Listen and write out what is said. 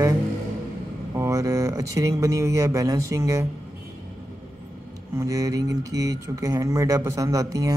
और अच्छी रिंग बनी हुई है, बैलेंस रिंग है। मुझे रिंग इनकी चूँकि हैंडमेड है पसंद आती हैं।